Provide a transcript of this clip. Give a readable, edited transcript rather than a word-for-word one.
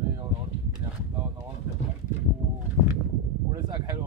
ونورت الدنيا كلها ونورت المركب ورزقك حلو.